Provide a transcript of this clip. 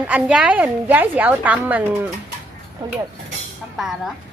อันย้ายสิเอาตำมันเขาเรียก ตำป่าเหรอ?